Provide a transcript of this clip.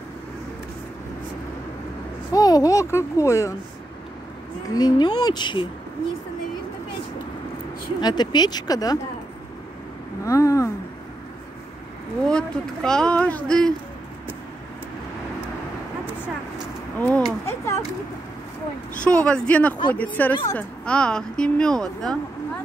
Ого, какой он! Длиннючий. Не становись на печку. Это печка, да? Да. А, вот тут каждый. О. Это Что у вас где находится? А, огнемет, да?